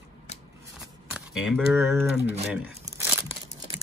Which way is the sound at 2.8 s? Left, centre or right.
Centre.